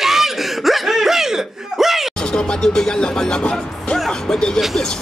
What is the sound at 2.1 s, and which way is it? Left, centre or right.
Speech, centre.